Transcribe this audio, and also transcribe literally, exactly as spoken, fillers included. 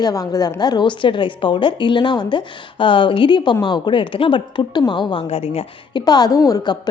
வாங்குறதா இருந்தால் roasted rice powder இல்லைனா வந்து இடியப்ப மாவு கூட எடுத்துக்கலாம். பட் புட்டு மாவு வாங்காதீங்க. இப்போ அதுவும் ஒரு கப்.